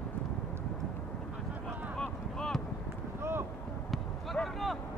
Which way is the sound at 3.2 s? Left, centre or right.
Right.